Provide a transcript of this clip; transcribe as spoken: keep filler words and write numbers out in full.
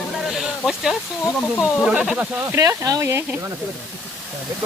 멋있죠? 수옥 폭포. 그래요? 어, 예.